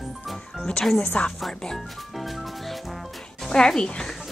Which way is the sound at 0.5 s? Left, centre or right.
Centre.